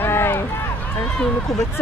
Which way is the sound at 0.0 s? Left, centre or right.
Left.